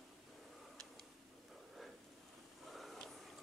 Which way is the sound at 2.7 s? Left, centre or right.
Centre.